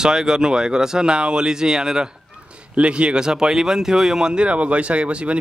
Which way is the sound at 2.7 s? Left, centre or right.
Right.